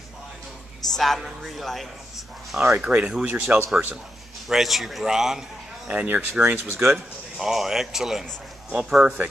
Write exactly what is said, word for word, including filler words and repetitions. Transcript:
Saturn Relay. All right, great. And who was your salesperson? Reggie Brown. And your experience was good? Oh, excellent. Well, perfect.